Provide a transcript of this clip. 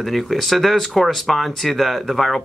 The nucleus. So those correspond to the viral